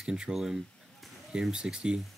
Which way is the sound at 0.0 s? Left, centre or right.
Centre.